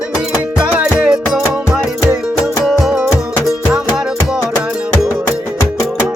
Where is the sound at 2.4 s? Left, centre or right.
Centre.